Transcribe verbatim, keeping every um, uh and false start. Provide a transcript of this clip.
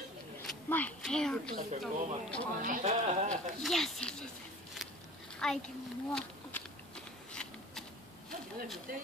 My hair is so long. Yes, yes, yes, yes. I can walk.